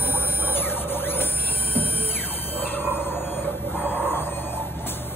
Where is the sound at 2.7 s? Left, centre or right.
Left.